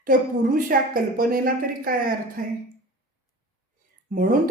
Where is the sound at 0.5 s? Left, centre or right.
Right.